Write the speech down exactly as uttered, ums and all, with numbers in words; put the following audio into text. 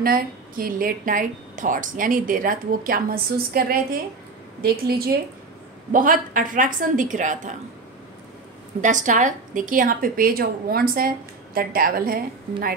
की late night thoughts, यानी देर रात वो क्या महसूस कर रहे थे, देख लीजिए। बहुत अट्रैक्शन दिख रहा था। The star, देखिए यहाँ पे page of wands है, the devil है, नाइट।